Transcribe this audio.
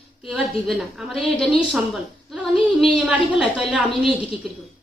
কেউ আর দিবে না, আমার এটা নিয়ে সম্বল। তাহলে আমি মেয়ে মারি ফেলাই, তাহলে আমি মেয়ে দিয়ে কী করবো?